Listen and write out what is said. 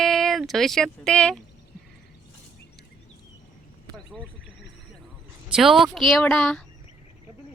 જોઈશે તે. જો કેવડા.